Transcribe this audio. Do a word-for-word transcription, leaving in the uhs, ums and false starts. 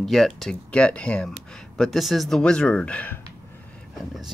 Yet to get him. But this is the wizard. And as